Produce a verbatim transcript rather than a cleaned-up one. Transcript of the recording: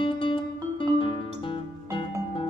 (no speech)